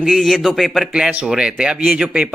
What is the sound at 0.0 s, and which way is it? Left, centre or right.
Speech, centre.